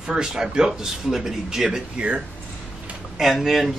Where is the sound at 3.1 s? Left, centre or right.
Centre.